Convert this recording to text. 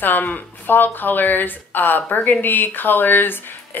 Some fall colors, burgundy colors,